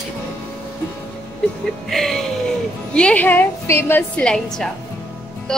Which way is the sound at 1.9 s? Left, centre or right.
Centre.